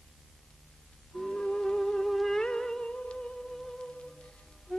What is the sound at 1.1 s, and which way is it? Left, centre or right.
Music, centre.